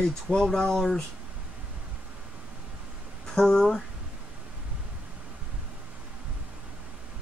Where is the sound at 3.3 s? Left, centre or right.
Centre.